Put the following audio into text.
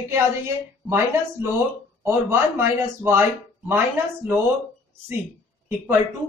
के आ जाइए, minus log और 1 minus y minus log c equal to।